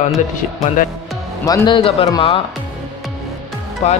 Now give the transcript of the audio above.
வந்ததுக்கப்புறமா.